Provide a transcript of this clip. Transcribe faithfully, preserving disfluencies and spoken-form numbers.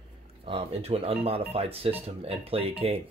um, into an unmodified system and play a game.